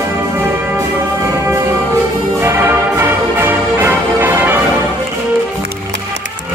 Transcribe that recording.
(no speech)